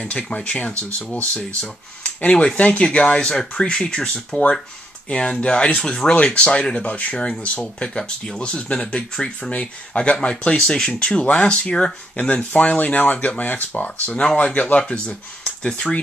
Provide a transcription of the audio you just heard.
And take my chances. So we'll see. So anyway, thank you guys. I appreciate your support. And I just was really excited about sharing this whole Pickupz deal. This has been a big treat for me. I got my PlayStation 2 last year, and then finally now I've got my Xbox. So now all I've got left is the